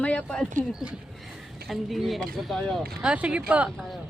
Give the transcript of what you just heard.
Maya pa. Andi niya. Magko tayo. Ah, sige po.